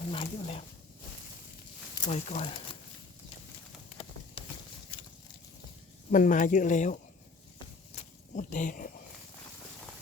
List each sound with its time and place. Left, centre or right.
0.1 s speech: left
2.0 s speech: left
6.1 s speech: left
7.9 s a sound: left